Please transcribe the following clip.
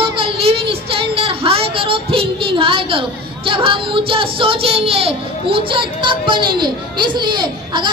का living standard high करो, thinking high करो। जब हम ऊंचा सोचेंगे, ऊंचा तब बनेंगे। इसलिए अगर।